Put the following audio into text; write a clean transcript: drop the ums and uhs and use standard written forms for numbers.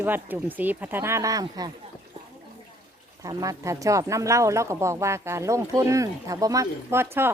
วัดจุมศรีพัฒนารามค่ะ ถ้ามักถ้าชอบน้ำเล่าเราก็บอกว่าการลงทุน ถ้าบ่มักบ่ชอบ